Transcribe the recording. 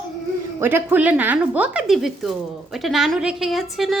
ওইটা খুললে নানু বকা দিবে তো, ওইটা নানু রেখে গেছে না।